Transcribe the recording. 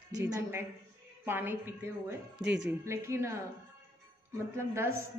जी। Magnet पानी पीते हुए। जी जी। लेकिन मतलब 10।